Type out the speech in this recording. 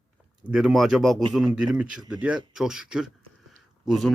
Dedim acaba kuzunun dili mi çıktı diye. Çok şükür kuzunun.